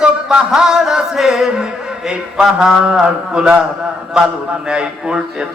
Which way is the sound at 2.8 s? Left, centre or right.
Right.